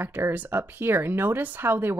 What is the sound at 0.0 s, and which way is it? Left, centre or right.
Speech, right.